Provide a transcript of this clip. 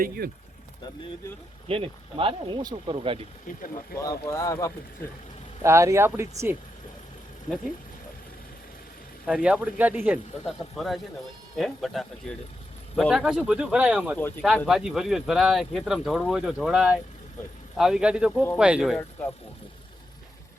થઈ ગયું ને? કે ને મારે હું શું કરું ગાડી? તારી આપણી જ છે, નથી? તારી આપણી જ ગાડી છે ને. બટાકા ભરાય છે ને હવે? હે? બટાકા ચેડે. બટાકા શું બધું ભરાય આમાં? શાકભાજી ભરવી હોય તો ભરાય, ખેતરમાં ધોડવું હોય તો ધોડાય. આવી ગાડી તો કોક પાસે જ હોય. અટકાપવું.